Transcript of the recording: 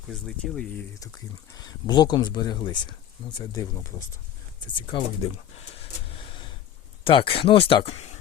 Злетіли і таким блоком збереглися. Ну, це дивно просто. Це цікаво і дивно. Так, ну ось так.